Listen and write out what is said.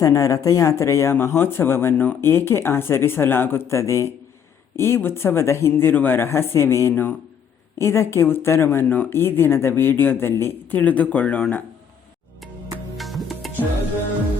ರಥಯಾತ್ರೆಯ ಮಹೋತ್ಸವವನ್ನು ಏಕೆ ಆಚರಿಸಲಾಗುತ್ತದೆ? ಈ ಉತ್ಸವದ ಹಿಂದಿರುವ ರಹಸ್ಯವೇನು? ಇದಕ್ಕೆ ಉತ್ತರವನ್ನು ಈ ದಿನದ ವಿಡಿಯೋದಲ್ಲಿ ತಿಳಿದುಕೊಳ್ಳೋಣ.